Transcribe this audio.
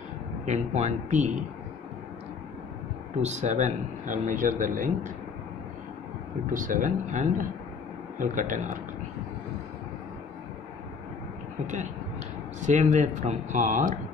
End point P to 7, I'll measure the length P to 7 and I'll cut an arc. Okay, same way from R.